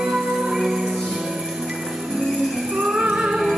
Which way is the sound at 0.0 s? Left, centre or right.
Centre.